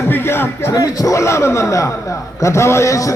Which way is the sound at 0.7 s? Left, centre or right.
Left.